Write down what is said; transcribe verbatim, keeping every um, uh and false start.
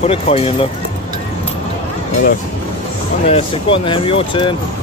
Put a coin in, look. Now look. On there, so go on there, Henry, your turn.